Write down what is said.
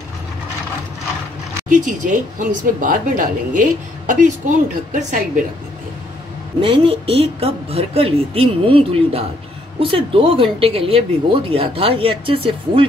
की चीज़ें हम इसमें बाद में डालेंगे, अभी इसको हम ढककर साइड में रख देते हैं। मैंने 1 कप भरकर ली थी मूंग धुली दाल, उसे 2 घंटे के लिए भिगो दिया था। ये अच्छे से फूल।